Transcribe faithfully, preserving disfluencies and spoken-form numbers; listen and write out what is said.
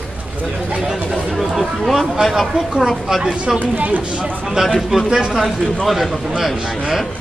If you want, I Apocrypha are the seven books that the Protestants did not recognize. Eh?